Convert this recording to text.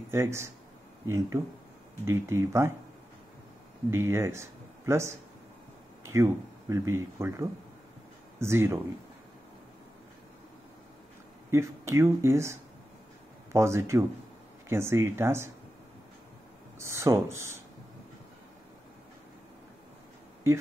X into dt by dx plus q will be equal to 0. If q is positive, you can see it as source. If